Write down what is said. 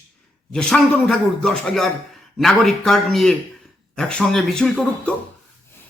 যে শান্তনু ঠাকুর 10,000 নাগরিক কার্ড নিয়ে একসঙ্গে মিছিল করুক তো।